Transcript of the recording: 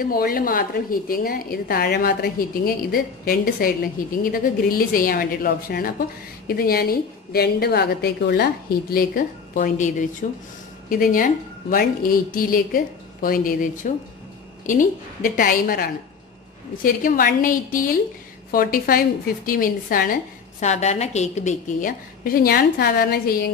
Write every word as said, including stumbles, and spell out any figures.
ഇത് മുകളിൽ മാത്രം ഹീറ്റിങ്, ഇത് താഴെ മാത്രം ഹീറ്റിങ്, ഇത് രണ്ട് സൈഡിലും ഹീറ്റിങ്. ഇതൊക്കെ ഗ്രില്ല് ചെയ്യാൻ വേണ്ടിയിട്ടുള്ള ഓപ്ഷനാണ്. അപ്പോൾ ഇത് ഞാൻ ഈ രണ്ട് ഭാഗത്തേക്കുള്ള ഹീറ്റിലേക്ക് പോയിന്റ് ചെയ്ത് വെച്ചു. ഇത് ഞാൻ വൺ എയ്റ്റിയിലേക്ക് പോയിന്റ് ചെയ്ത് വെച്ചു. ഇനി ഇത് ടൈമറാണ്. ശരിക്കും one എയ്റ്റിയിൽ forty five fifty minutes ആണ് സാധാരണ കേക്ക് ബേക്ക് ചെയ്യുക. പക്ഷെ ഞാൻ സാധാരണ ചെയ്യുക.